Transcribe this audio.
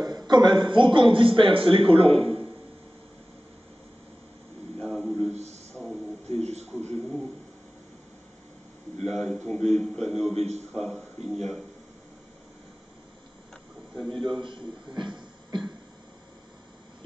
Comme un faucon disperse les colombes. Là où le sang montait jusqu'aux genoux, là est tombé Panovitch Strahinja. Quant à Miloš, maîtresse,